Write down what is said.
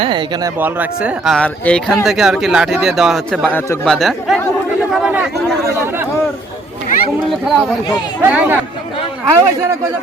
হ্যাঁ, এখানে বল রাখছে আর এইখান থেকে আর কি লাঠি দিয়ে দেওয়া হচ্ছে চোখ বাঁধে।